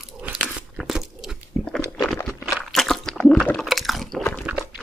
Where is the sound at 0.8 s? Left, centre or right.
Centre.